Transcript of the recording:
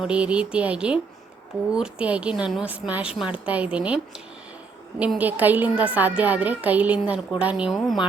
ನೋಡಿ, ಈ ರೀತಿಯಾಗಿ ಪೂರ್ತಿಯಾಗಿ ನಾನು ಸ್ಮ್ಯಾಶ್ ಮಾಡ್ತಾ ಇದ್ದೀನಿ. ನಿಮಗೆ ಕೈಲಿಂದ ಸಾಧ್ಯ ಆದರೆ ಕೈಲಿಂದ ಕೂಡ ನೀವು.